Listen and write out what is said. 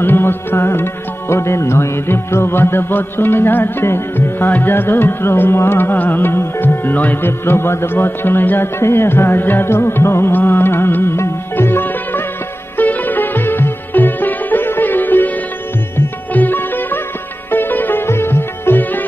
জন্মস্থান। ওরে নয় রে প্রবাদ বচন আছে হাজারো প্রমাণ, নয় রে প্রবাদ বচন আছে হাজারো প্রমাণ।